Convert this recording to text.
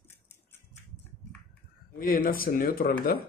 ونفس ال neutral ده.